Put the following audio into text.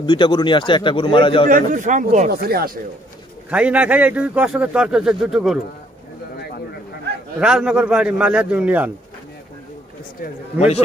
দুইটা গরু নিয়ে আসছে, একটা গরু মারা যাওয়ার কারণে। সম্ভব খাই না খাই এইটুকু কষ্ট করে তর্ক হচ্ছে দুটো গরু। রাজনগর বাড়ি, মালিয়া ইউনিয়ন। মানে।